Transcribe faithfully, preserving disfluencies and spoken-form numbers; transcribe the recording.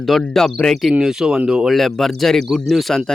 ದೊಡ್ಡ breaking news, ಒಂದು ಒಳ್ಳೆ ಭರ್ಜರಿ ಗುಡ್ ನ್ಯೂಸ್ ಅಂತ.